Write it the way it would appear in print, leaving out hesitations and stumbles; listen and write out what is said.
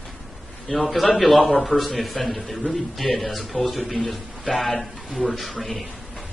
You know, because I'd be a lot more personally offended if they really did, as opposed to it being just bad, poor training.